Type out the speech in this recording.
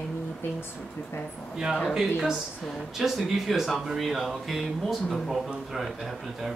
Many things to prepare for Yeah, okay, therapy, because so just to give you a summary lah, okay, most of the problems, right, that happen in therapy.